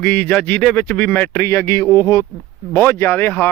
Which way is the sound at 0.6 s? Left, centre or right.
Centre.